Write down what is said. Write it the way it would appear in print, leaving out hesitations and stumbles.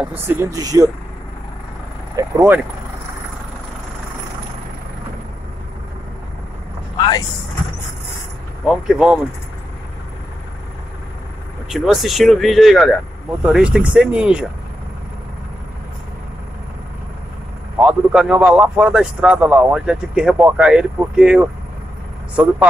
No cilindro de giro. É crônico. Mas vamos que vamos. Continua assistindo o vídeo aí, galera. O motorista tem que ser ninja. A roda do caminhão vai lá fora da estrada, lá onde já tive que rebocar ele porque eu soube pra